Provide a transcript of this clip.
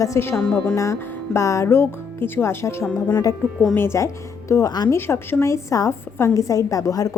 সম্ভাবনা বা রোগ কিছু আসার সম্ভাবনাটা একটু কমে যায়। তো আমি সবসময় সাফ ফাঙ্গিসাইড ব্যবহার।